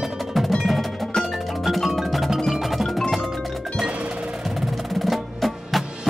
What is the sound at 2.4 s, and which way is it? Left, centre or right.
Percussion, centre.